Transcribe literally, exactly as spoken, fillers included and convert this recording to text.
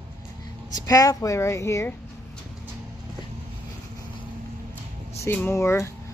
This pathway right here. See more.